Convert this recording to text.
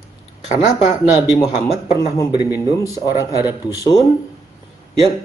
Karena apa? Nabi Muhammad pernah memberi minum seorang Arab dusun yang